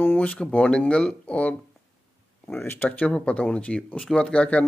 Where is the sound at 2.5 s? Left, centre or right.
Left.